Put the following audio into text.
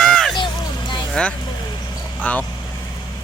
ไม่ได้อุ่นไง ฮะ เอา